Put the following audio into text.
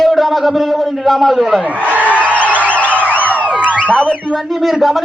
Drama కంపెనీలో కూడా ఇన్ని డ్రామాలు చూడాలి. కాబట్టి ఇవన్నీ మీరు.